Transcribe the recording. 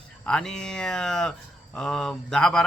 आणि 10-12.